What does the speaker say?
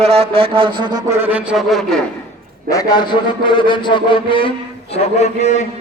দেখার সুযোগ করে দেন সকলকে, দেখার সুযোগ করে দেন সকলকে, সকলকে।